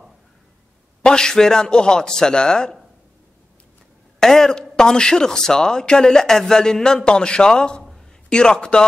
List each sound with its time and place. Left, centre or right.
1.0 s a man's voice: centre
4.2 s a man's voice: centre